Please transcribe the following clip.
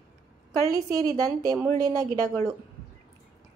ಕಳ್ಳಿ ಸೇರಿದಂತೆ ಮುಳ್ಳಿನ ಗಿಡಗಳು.